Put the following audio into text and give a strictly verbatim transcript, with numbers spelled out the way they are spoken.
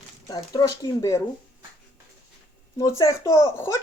Так, трошки імбиру. Ну, це хто хоче.